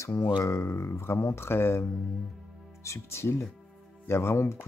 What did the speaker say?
Sont vraiment très subtils. Il y a vraiment beaucoup.